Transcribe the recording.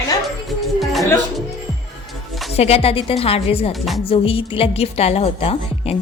सगळ्यात आधी तर हा ड्रेस घातला, जोही तिला गिफ्ट आला होता.